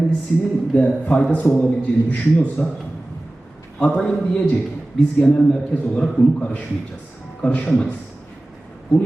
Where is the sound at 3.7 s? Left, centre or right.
Centre.